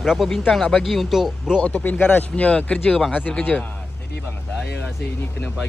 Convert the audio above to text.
Berapa bintang nak bagi untuk Bro Auto Paint Garage punya kerja bang, hasil kerja? Steady bang, saya rasa ini kena bagi.